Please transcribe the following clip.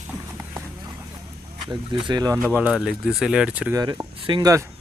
Leg திசையில் வந்த பால leg திசையிலே அடிச்சிருக்காரு. சிங்கிள்.